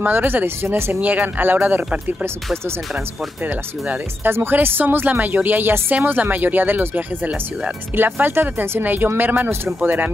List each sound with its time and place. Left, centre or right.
0.0 s speech: right
1.0 s speech: right
3.4 s speech: right